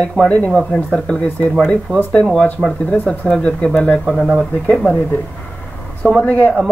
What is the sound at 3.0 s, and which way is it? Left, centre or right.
Speech, centre.